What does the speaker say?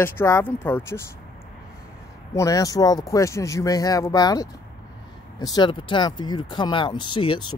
Test drive and purchase. Want to answer all the questions you may have about it and set up a time for you to come out and see it. So.